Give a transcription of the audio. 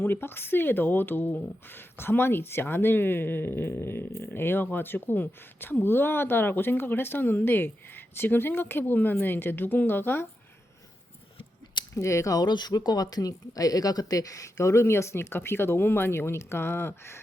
아무리 박스에 넣어도 가만히 있지 않을 애여가지고 참 의아하다라고 생각을 했었는데, 지금 생각해보면은 이제 누군가가 이제 애가 얼어 죽을 것 같으니까, 애가 그때 여름이었으니까 비가 너무 많이 오니까.